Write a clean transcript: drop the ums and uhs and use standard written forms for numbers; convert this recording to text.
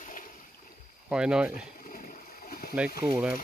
หอยน้อย ได้กู้แล้วครับ